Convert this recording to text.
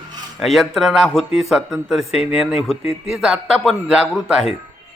यंत्रणा होती, स्वातंत्र्य सैन्याने होती, तीच आत्ता पण जागृत आहे.